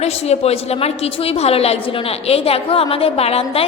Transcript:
শুয়ে পড়েছিলাম, আর কিছুই ভালো লাগছিল না। এই দেখো আমাদের বারান্দায়।